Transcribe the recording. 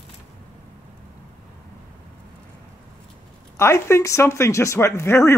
I think something just went very